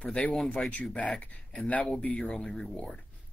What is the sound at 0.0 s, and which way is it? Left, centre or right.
Speech, left.